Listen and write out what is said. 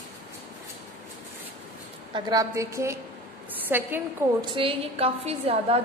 अगर आप देखें सेकंड कोट से ये काफ़ी ज़्यादा।